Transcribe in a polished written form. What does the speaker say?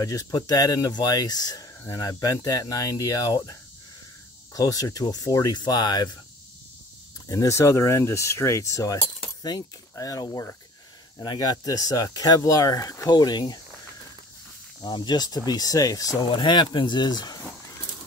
I just put that in the vise and I bent that 90 out closer to a 45, and this other end is straight, so I think that'll work. And I got this Kevlar coating just to be safe. So what happens is